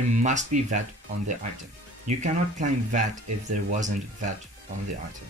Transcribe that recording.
There must be VAT on the item. You cannot claim VAT if there wasn't VAT on the item.